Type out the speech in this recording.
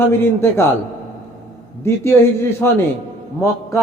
স্বামীর ইন্তেকাল। দ্বিতীয় হিজরি সনে মক্কা।